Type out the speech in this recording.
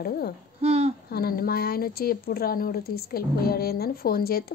అనండి. మా ఆయన వచ్చి ఎప్పుడు రానోడు తీసుకెళ్ళిపోయాడు ఏందని ఫోన్ చేస్తే.